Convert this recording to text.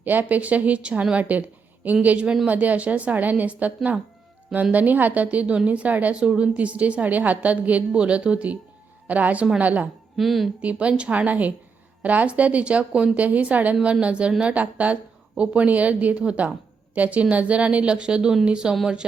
यापेक्षा हीच छान वाटेल. एंगेजमेंटमध्ये अशा साड्या नेसतात ना? नंदनी हातातील दोन्ही साड्या सोडून तिसरी साडी हातात घेत बोलत होती. राज म्हणाला, ती पण छान आहे. राज त्या तिच्या कोणत्याही साड्यांवर नजर न टाकताच ओपिनियन देत होता. त्याची नजर आणि लक्ष दोन्ही समोरच्या.